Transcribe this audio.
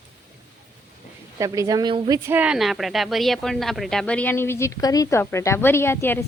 તો આપણી જમી ઊભી છે અને આપણા ટાબરિયા પણ, આપણે ટાબરિયાની વિઝિટ કરી તો આપણે ટાબરિયા અત્યારે.